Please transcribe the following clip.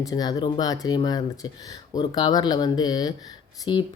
அது ரொம்ப ஆச்சரியமாக இருந்துச்சு. ஒரு கவரில் வந்து சீப்.